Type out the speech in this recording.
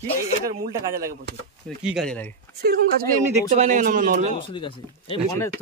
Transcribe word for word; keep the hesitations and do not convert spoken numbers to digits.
এটার মূলটা কাজে লাগে প্রচুর। কি কাজে লাগে? সেরকম গাছগুলো এমনি দেখতে পাই না কেন আমরা নর্মাল? ঔষধি গাছে এই বনে।